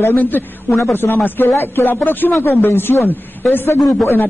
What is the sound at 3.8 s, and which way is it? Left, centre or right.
Speech, centre.